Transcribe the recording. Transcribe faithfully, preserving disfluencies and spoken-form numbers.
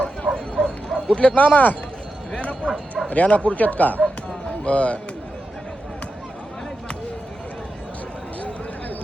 कुठलेत मामा? रेणापूरच्यात का? बर.